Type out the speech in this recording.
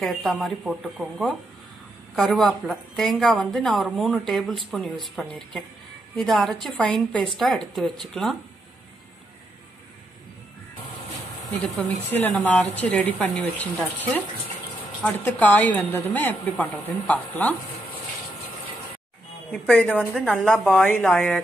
ஏற்ற மாதிரி போட்டுக்கோங்க. கருவேப்பிலை, தேங்காய் வந்து நான் ஒரு 3 table spoon use பண்ணியிருக்கேன். இதை அரைச்சி ஃபைன் பேஸ்ட்டாக எடுத்து வச்சுக்கலாம். இது இப்போ மிக்சியில் நம்ம அரைச்சி ரெடி பண்ணி வச்சுட்டாச்சு. அடுத்து காய் வெந்ததுமே எப்படி பண்ணுறதுன்னு பார்க்கலாம். இப்போ இது வந்து நல்லா பாயில் ஆயாச்சு.